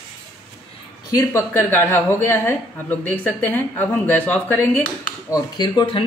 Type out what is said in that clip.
खीर पककर गाढ़ा हो गया है, आप लोग देख सकते हैं। अब हम गैस ऑफ करेंगे और खीर को ठंडा।